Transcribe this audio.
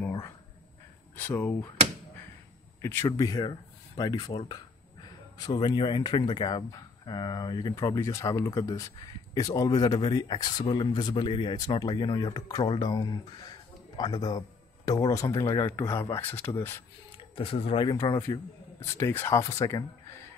More. So it should be here by default. So when you're entering the cab, you can probably just have a look at this. It's always at a very accessible and visible area. It's not like, you have to crawl down under the door or something like that to have access to this. This is right in front of you. It takes half a second.